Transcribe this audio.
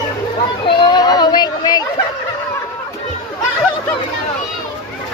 Oh, wait, wait.